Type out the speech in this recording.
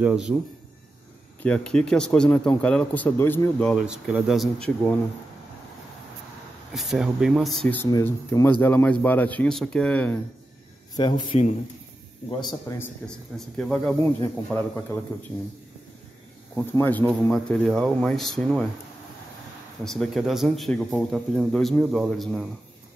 Azul. Que aqui que as coisas não é tão caras, ela custa 2 mil dólares, porque ela é das antigonas. É ferro bem maciço mesmo. Tem umas dela mais baratinhas, só que é ferro fino, né? Igual essa prensa aqui. Essa prensa aqui é vagabundinha comparada com aquela que eu tinha. Quanto mais novo o material, mais fino é. Então, essa daqui é das antigas, o povo tá pedindo 2 mil dólares nela.